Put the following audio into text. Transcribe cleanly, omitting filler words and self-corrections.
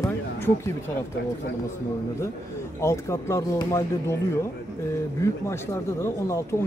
Çok iyi bir taraftar ortalamasını oynadı. Alt katlar normalde doluyor. Büyük maçlarda da 16-17